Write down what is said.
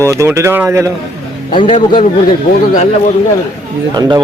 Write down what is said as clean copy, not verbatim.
പോത്തുമുട്ടിനാണല്ലോ. 2.75 പോത്ത്, നല്ല പോത്തുകൂടിയാണ്. രണ്ടേ.